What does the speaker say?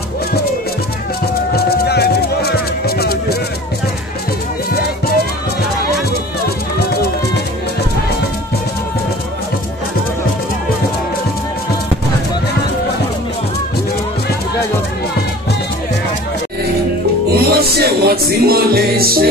Wọ́n ṣèwọ̀n tí mo lè ṣe.